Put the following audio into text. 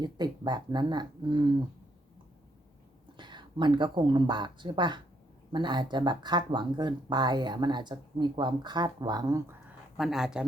ยึดติดแบบนั้นอ่ะ มันก็คงลำบากใช่ปะ มันอาจจะแบบคาดหวังเกินไปอ่ะ มันอาจจะมีความคาดหวัง มันอาจจะ